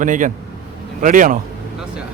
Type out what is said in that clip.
അഭിനയിക്കാൻ റെഡിയാണോ?